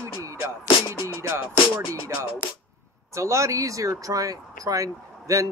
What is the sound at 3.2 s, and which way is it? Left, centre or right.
Speech, right.